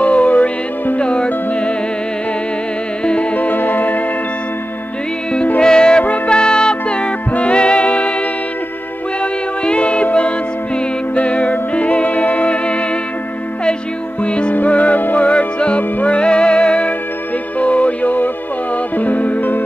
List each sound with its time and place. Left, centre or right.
0.0 s music: left
3.1 s music: left
5.6 s music: centre
9.2 s music: left
11.1 s music: left
14.2 s music: left
14.5 s music: left